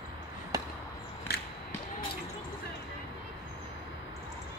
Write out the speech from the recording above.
Oo, çok güzeldi.